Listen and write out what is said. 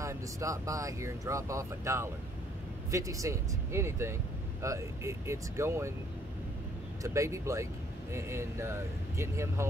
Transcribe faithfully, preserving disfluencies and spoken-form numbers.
To stop by here and drop off a dollar, fifty cents, anything. Uh, it, it's going to baby Blake and, and uh, getting him home.